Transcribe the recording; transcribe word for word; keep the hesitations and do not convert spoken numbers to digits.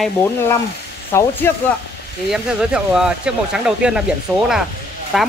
Bốn năm sáu chiếc cơ ạ. Thì em sẽ giới thiệu chiếc màu trắng đầu tiên là biển số là tám.